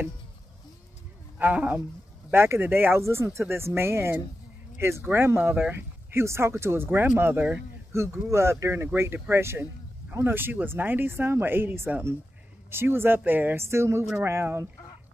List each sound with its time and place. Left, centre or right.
1.4 s speech: centre
2.3 s speech: right
6.2 s speech: right